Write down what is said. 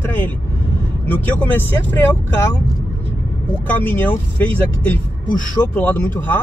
Ele. No que eu comecei a frear o carro, o caminhão fez, ele puxou pro lado muito rápido.